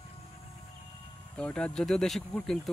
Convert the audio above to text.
তো এটা যদিও দেশি কুকুর, কিন্তু